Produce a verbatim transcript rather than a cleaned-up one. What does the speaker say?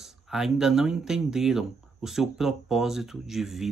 Ainda não entenderam o seu propósito de vida.